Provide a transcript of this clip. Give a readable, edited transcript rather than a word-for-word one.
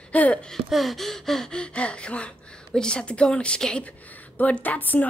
Come on, we just have to go and escape. But that's not.